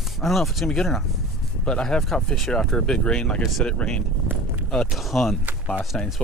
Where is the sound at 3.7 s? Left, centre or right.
Left.